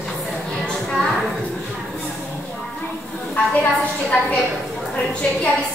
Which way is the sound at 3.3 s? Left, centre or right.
Left.